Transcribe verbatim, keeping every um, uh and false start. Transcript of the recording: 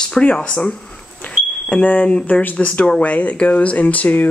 It's pretty awesome. And then there's this doorway that goes into